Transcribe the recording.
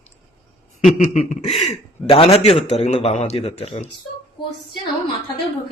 ডান হাত দিয়ে ধরতে পারো, কিন্তু বাম হাত দিয়ে ধরতে পারবে না। সব কোশ্চেন আমার মাথাতেও ঢোকে।